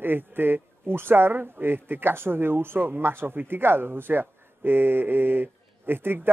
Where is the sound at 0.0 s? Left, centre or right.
Right.